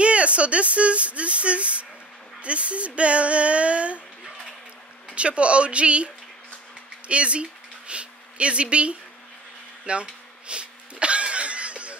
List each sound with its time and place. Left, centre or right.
0.0 s speech: right
5.1 s speech: right
7.1 s a sound: right